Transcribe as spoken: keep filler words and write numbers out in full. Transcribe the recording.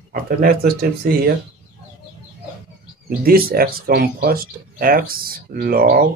After next step, see here, this x come first, x log.